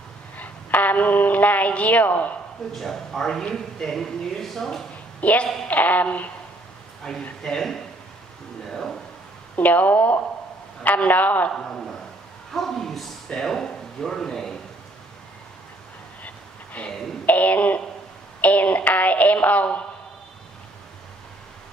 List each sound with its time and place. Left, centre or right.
0.4 s speech: left
2.7 s speech: centre
5.2 s speech: left
5.7 s speech: left
7.1 s speech: centre
8.6 s a sound: centre
9.6 s a man's voice: left
11.5 s a man's voice: left
12.5 s a sound: centre
13.3 s speech: centre
16.7 s speech: left